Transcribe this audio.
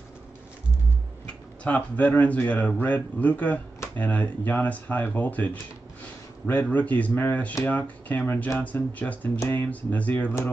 Top veterans, we got a red Luka and a Giannis high voltage. Red rookies, Marial Shayok, Cameron Johnson, Justin James, Nassir Little,